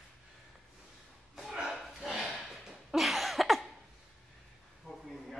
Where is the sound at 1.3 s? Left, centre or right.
Centre.